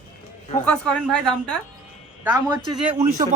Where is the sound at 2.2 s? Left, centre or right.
Centre.